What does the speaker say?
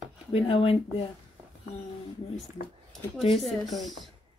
When I went there. Where is it? Victoria's Secret.